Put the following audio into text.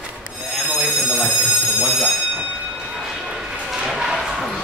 The amylase and the lipase, so one drop.